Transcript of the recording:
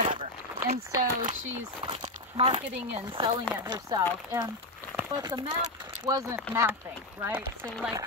And so she's marketing and selling it herself. But the math wasn't mathing, right? So like